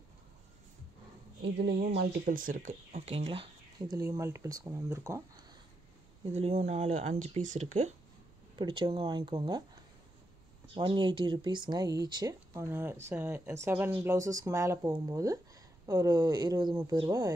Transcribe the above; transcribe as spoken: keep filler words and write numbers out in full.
இதுலேயும் மல்டிபிள்ஸ் இருக்குது. ஓகேங்களா? இதுலேயும் மல்டிபிள்ஸ் கொண்டு வந்திருக்கோம். இதுலேயும் நாலு அஞ்சு பீஸ் இருக்குது. பிடிச்சவங்க வாங்கிக்கோங்க. One eighty ருபீஸுங்க ஈச்சு. செவன் ப்ளவுசஸ்க்கு மேலே போகும்போது ஒரு இருபது முப்பது ரூபா.